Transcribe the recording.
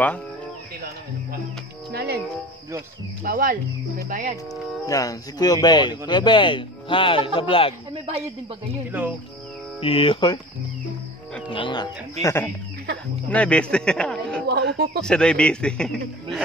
Ba? Nalin? Diyos. Bawal. May bayad. Yan, si Kuya Bay. Kuya Bay, hi, sa vlog. Ay, may bayad din ba gayon? Hello. Iyoy. Nga nga. I'm busy. Na busy. Ay, wow. Siya daw busy.